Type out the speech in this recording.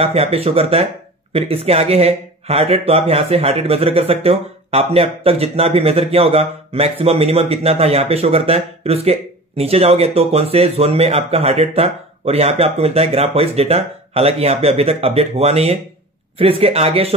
यहाँ पे शो करता है। फिर इसके आगे है हार्ट रेट, तो आप यहाँ से heart rate major कर सकते हो। आपने अब तक जितना भी मेजर किया होगा, मैक्सिमम मिनिमम कितना था यहाँ पे शो करता है। फिर उसके नीचे जाओगे तो कौन से जोन में आपका हार्ट रेट था, और यहाँ पे आपको मिलता है graph wise data, हालांकि यहाँ पे अभी तक अपडेट हुआ नहीं है। फिर इसके आगे शो